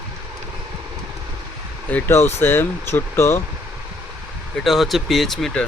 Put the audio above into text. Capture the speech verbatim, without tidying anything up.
এটাও সেম ছোট্ট। এটা হচ্ছে পিএইচ মিটার।